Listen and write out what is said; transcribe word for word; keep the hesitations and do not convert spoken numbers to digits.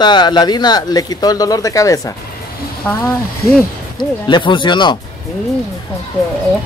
La Dina le quitó el dolor de cabeza. Ah, sí. Sí. ¿Le funcionó? Sí, porque